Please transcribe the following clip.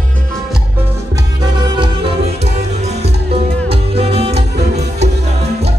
(no speech)